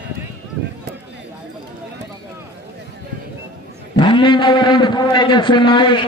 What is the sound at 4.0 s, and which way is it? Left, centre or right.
A man's voice, centre.